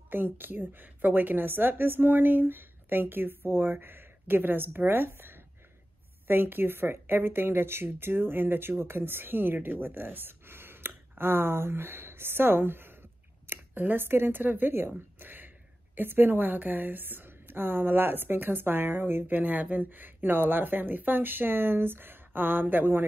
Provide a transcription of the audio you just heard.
Thank you for waking us up this morning. Thank you for giving us breath. Thank you for everything that you do and that you will continue to do with us. So let's get into the video. It's been a while, guys. A lot's been conspiring. We've been having, you know, a lot of family functions that we wanted.